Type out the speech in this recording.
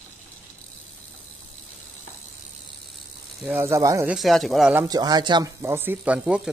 Thì giá bán của chiếc xe chỉ có là 5.200.000, bao ship toàn quốc cho.